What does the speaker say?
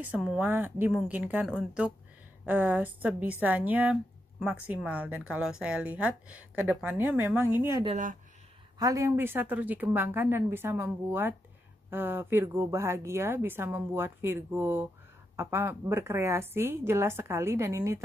Semua dimungkinkan untuk sebisanya maksimal. Dan kalau saya lihat ke depannya memang ini adalah hal yang bisa terus dikembangkan dan bisa membuat Virgo bahagia, bisa membuat Virgo apa, berkreasi, jelas sekali. Dan ini.